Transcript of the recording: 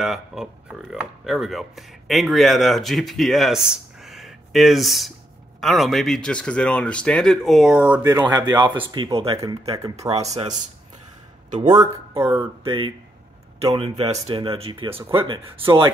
Oh, there we go. There we go. Angry at GPS is, I don't know, maybe just because they don't understand it, or they don't have the office people that can process the work, or they don't invest in GPS equipment. So like